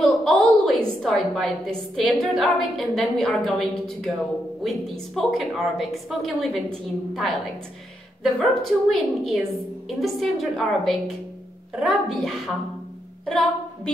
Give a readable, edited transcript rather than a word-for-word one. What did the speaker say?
We'll always start by the standard Arabic and then we are going to go with the spoken Arabic, spoken Levantine dialect. The verb to win is, in the standard Arabic, rabiha, rabiha.